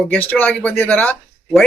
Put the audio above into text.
ಗೆಸ್ಟ್ಗಳಾಗಿ ಬಂದಿದಾರ.